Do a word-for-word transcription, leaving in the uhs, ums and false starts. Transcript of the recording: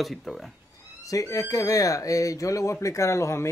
Vea. Sí, es que vea, eh, yo le voy a explicar a los amigos.